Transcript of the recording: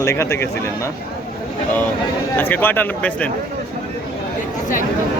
লেখাতে গেছিলেন না? ও, আজকে কয়টা বেচলেন?